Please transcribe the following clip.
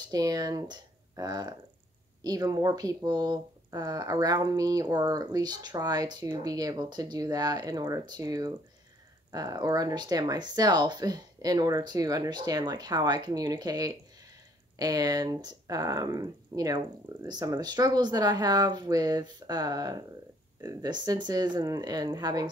Understand even more people around me, or at least try to be able to do that in order to, or understand myself in order to understand like how I communicate and, you know, some of the struggles that I have with the senses and having